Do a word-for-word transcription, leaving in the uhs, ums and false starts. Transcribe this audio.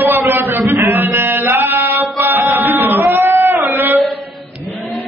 Elle est la parole.